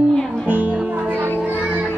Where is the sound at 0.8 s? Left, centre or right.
Right.